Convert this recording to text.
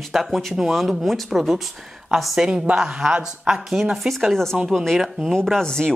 Está continuando muitos produtos a serem barrados aqui na fiscalização aduaneira no Brasil.